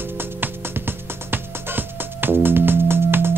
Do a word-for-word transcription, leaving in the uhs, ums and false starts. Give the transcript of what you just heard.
(no speech)